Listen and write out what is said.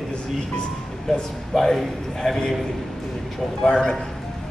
Disease. That's by having everything in a controlled environment.